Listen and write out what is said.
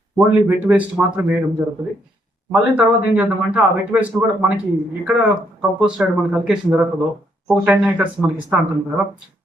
Only wet waste మాత్రం వేయడం జరుగుతుంది. మళ్ళీ తర్వాత ఏం చేద్దామంటే ఆ వెట్ వేస్ట్ కూడా మనకి ఎక్కడ కంపోస్ట్ యార్డ్ మనకి అలికేషన్ జరుగుతుందో ఒక 10 ఏకర్స్ మనకి ఇస్తా అంటుంది కదా.